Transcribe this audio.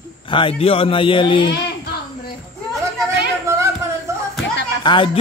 Ay, Dios, Nayeli. Ay, Dios.